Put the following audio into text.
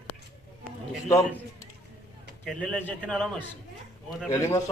Ustam Kelle lezzetini alamazsın. O kadar eline.